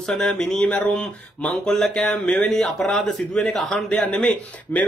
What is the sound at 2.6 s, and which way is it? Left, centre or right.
Speech, centre.